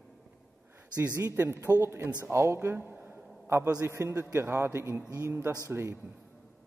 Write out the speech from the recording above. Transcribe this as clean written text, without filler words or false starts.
Sie sieht dem Tod ins Auge, aber sie findet gerade in ihm das Leben.